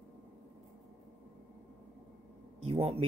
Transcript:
You want me